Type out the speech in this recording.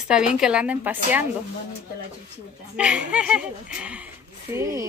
Está bien que la anden paseando. Bonita la chuchita. Sí.